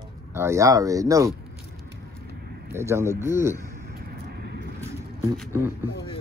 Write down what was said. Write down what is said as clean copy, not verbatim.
Oh, y'all already know. That junk look good.